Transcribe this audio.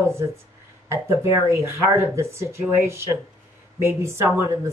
It's at the very heart of the situation. Maybe someone in the